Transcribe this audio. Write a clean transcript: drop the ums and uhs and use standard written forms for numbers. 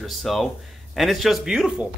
Or so, and it's just beautiful.